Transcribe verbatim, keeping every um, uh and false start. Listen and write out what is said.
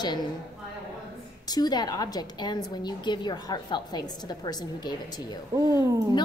To that object ends when you give your heartfelt thanks to the person who gave it to you. Ooh.